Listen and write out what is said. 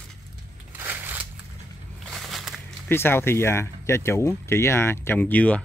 Phía sau thì gia chủ chỉ trồng dừa.